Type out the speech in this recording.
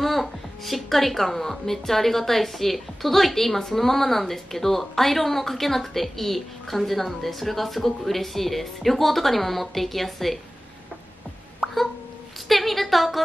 のしっかり感はめっちゃありがたいし、届いて今そのままなんですけど、アイロンもかけなくていい感じなので、それがすごく嬉しいです。旅行とかにも持っていきやすい。着てみるとこ